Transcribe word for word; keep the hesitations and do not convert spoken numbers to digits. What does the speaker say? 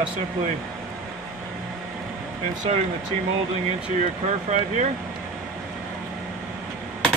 Simply inserting the T-molding into your kerf right here.